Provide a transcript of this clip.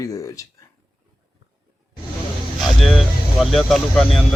ગયો છે. આજે વાલિયા તાલુકાની અંદર.